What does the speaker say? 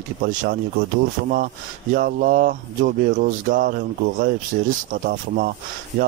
की परेशानियों को दूर फरमा। या अल्लाह, जो बेरोज़गार है उनको ग़ैब से रिज़्क़ अता फरमा। या।